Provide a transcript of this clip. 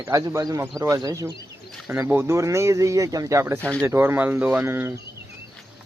આજુબાજુમાં ફરવા જઈશું અને બહુ દૂર નહીં જઈએ, કેમ કે આપણે સાંજે ઢોરમાલ દોવાનું.